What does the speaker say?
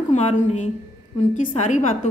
कुमार उन्हें उनकी सारी बातों।